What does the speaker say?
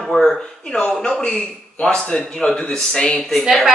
Where, you know, nobody wants to, you know, do the same thing. Step.